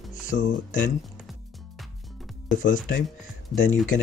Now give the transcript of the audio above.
So then the first time, then you can